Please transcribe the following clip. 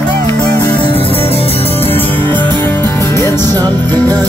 It's something.